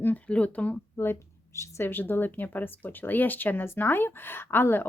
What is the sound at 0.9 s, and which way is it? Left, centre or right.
Speech, left.